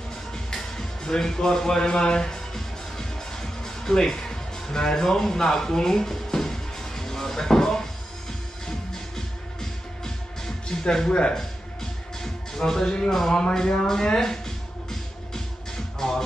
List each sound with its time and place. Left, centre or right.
0.3 s music: centre
2.3 s music: centre
11.1 s speech: left
12.2 s music: centre
13.3 s speech: left
14.0 s music: centre
16.0 s speech: centre